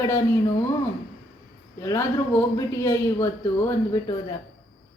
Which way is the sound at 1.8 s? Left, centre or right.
Centre.